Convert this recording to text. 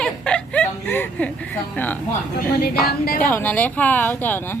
ซ้ำอยู่ซ้ำฮ้อน ก็บ่ได้ดำได้ เจ้าน่ะเลยขาวเจ้านะ